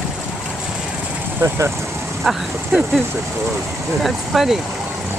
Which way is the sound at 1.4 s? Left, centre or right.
Right.